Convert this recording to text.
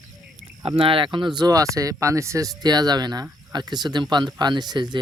আপনার এখনও জো আছে, পানি সেচ দেওয়া যাবে না, আর কিছুদিন পানি সেচ।